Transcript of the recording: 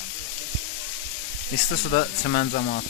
İsti suda çimən cəmaat.